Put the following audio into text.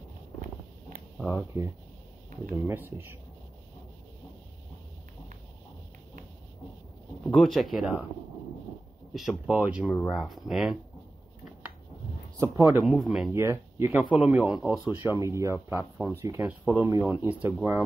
Okay, there's a message. Go check it out. It's your boy Jimmy Ralph, man. Support the movement, yeah? You can follow me on all social media platforms. You can follow me on Instagram.